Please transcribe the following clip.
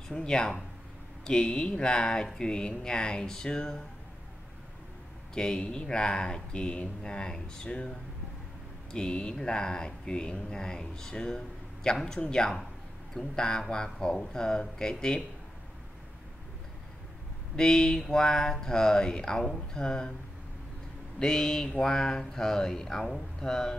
Xuống dòng. Chỉ là chuyện ngày xưa, chỉ là chuyện ngày xưa, chỉ là chuyện ngày xưa. Chấm xuống dòng. Chúng ta qua khổ thơ kế tiếp. Đi qua thời ấu thơ, đi qua thời ấu thơ.